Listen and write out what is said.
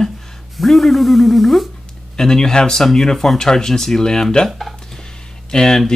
And then you have some uniform charge density lambda. And